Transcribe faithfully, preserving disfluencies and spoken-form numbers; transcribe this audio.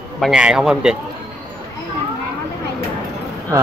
Ban ngày không phải không chị?